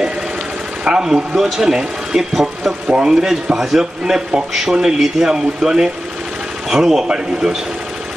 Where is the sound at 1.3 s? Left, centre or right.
Centre.